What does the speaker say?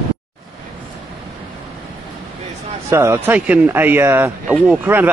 So I've taken a walk around about.